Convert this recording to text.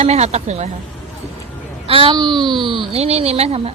ไหมคะตักถึงไหมคะ อืมนี่นี่นี่แม่ทำให้